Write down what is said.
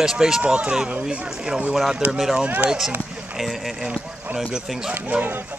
Best baseball today, but we went out there and made our own breaks and good things.